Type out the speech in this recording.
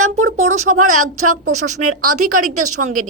পৌরসভার একঝাঁক প্রশাসনের আধিকারিকদের সঙ্গে।